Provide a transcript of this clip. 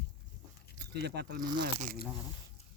तुझ्या पाताला मी मोळ्या टोकू ना बरं.